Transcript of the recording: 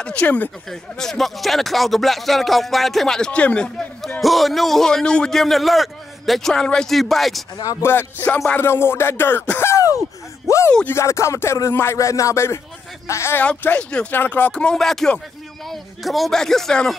The chimney. Okay. Santa Claus, the black Santa Claus flying came out the chimney. Hood knew we giving the alert. They trying to race these bikes, but somebody don't want that dirt. Woo! You got a commentator this mic right now, baby. Hey, I'm chasing you, Santa Claus. Come on back here. Come on back here, Santa.